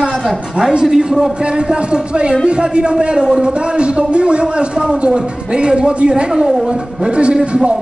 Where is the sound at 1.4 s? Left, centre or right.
Right.